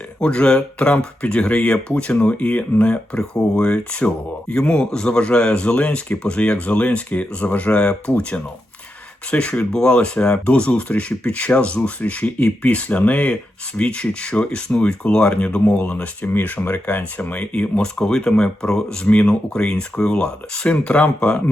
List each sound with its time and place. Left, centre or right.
0.2 s speech: centre